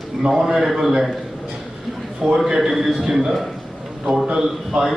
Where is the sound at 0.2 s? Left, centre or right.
Centre.